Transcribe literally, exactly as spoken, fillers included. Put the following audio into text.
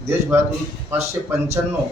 देशभरातून पाचशे पंच्याण्णव.